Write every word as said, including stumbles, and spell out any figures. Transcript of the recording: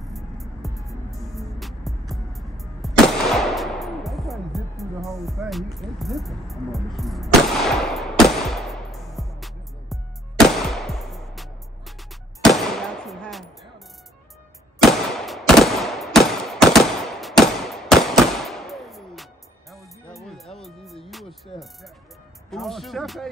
Ooh, they trying to zip through the whole thing. It's zipping. I'm gonna shoot. Y'all too high. That was, that was either you or Chef. Who was shooting?